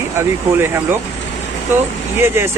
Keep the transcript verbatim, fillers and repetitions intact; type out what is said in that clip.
अभी खोले हैं हम लोग। तो ये जैसे।